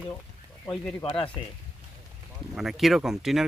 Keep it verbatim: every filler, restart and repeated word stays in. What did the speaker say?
ওই বাড়ি ঘর আছে। মানে কীরকম টিনের?